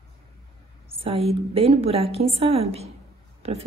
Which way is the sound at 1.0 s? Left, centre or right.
Right.